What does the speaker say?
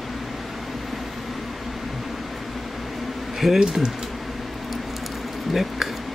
Head, neck.